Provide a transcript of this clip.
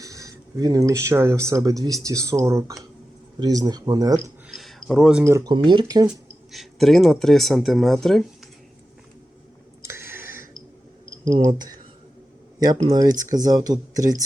Він вміщає в себе 240 різних монет. Розмір комірки 3 на 3 см. От. Я б навіть сказав, тут 30.